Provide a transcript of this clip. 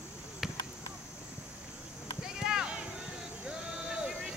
Take it out.